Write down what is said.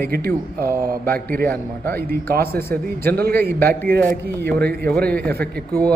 Negative bacteria అనమాట. ఇది cause చేసేది జనరల్గా ఈ బ్యాక్టీరియాకి ఎవరు ఎఫెక్ట్ ఎక్కువ.